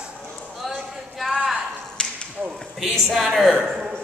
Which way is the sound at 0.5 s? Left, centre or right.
Centre.